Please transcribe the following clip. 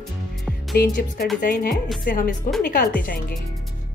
Plane chips का design है, इससे हम इसको निकालते जाएंगे।